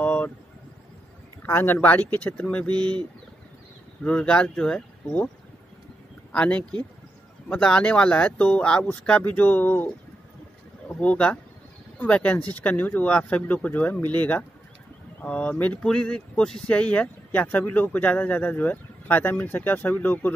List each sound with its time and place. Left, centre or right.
0.0 s a sound: left
1.4 s speech: left
4.0 s speech: centre
6.3 s speech: centre
10.9 s speech: centre